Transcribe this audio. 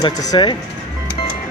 Like to say?